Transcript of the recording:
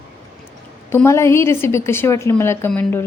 तुम्हाला ही रेसिपी कशी वाटली मला कमेंटवर.